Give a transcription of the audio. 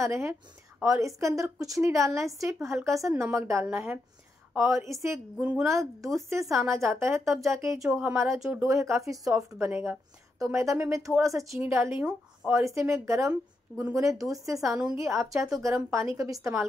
रहे हैं और इसके अंदर कुछ नहीं डालना है, सिर्फ हल्का सा नमक डालना है और इसे गुनगुना दूध से साना जाता है, तब जाके जो हमारा जो डो है काफ़ी सॉफ्ट बनेगा। तो मैदा में मैं थोड़ा सा चीनी डाली हूँ और इसे मैं गरम गुनगुने दूध से सानूंगी। आप चाहे तो गर्म पानी का भी इस्तेमाल।